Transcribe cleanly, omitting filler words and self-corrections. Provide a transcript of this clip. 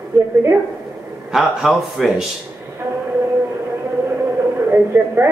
Yes, we do. How fresh? It's just fresh.